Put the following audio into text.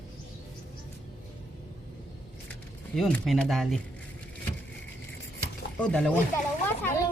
Yun, may nadali. Oh, dalawa. Dalawa sa.